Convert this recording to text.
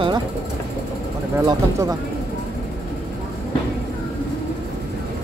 啦，我哋咪落金鐘啊！